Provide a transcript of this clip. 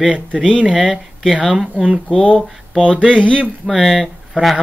बेहतरीन है कि हम उनको पौधे ही फराहम।